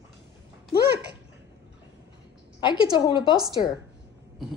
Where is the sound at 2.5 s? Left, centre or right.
Centre.